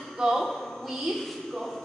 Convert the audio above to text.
Go, weave, go.